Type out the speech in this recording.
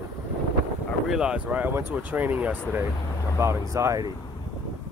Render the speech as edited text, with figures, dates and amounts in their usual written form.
I realized, right, I went to a training yesterday about anxiety.